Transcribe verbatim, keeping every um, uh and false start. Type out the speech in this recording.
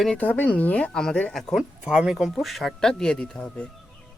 নিতে হবে, নিয়ে আমাদের এখন ভার্মি কম্পোস্ট সারটা দিয়ে দিতে হবে।